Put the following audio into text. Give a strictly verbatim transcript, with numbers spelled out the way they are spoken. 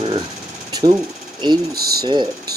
two eighty-six.